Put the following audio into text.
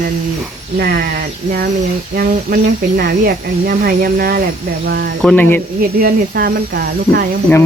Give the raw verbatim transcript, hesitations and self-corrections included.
หน้ายามมันยังยังมันยังเป็นหน้าเวียกอันยามไร่ยามนาแหละแบบว่า คนยังเฮ็ด เฮ็ดเฮือนเฮ็ดซ่ามันก็ลูกค้ายังบ่ ยัง